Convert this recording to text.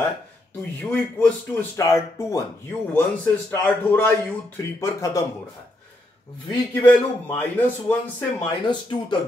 है तो u equals to start to 1, u 1 से स्टार्ट हो रहा है, u 3 पर खत्म हो रहा है। V की वैल्यू -1 से -2 तक।